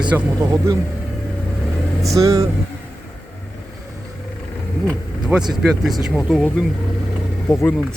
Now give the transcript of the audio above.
50 мотогодин. Це, ну, 25 тисяч мотогодин повинен.